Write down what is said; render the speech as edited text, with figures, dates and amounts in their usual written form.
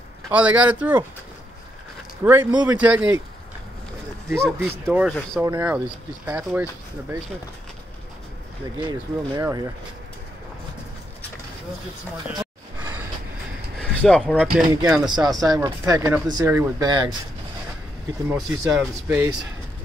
Oh, they got it through. Great moving technique. These doors are so narrow. These pathways in the basement. The gate is real narrow here. Let's get some more. So we're updating again on the south side. We're packing up this area with bags. Get the most use out of the space.